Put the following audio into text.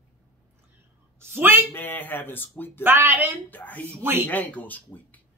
Squeak. Man haven't squeaked. Biden. He ain't gonna squeak.